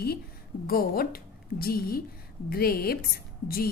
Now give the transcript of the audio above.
Goat, G. Grapes, G.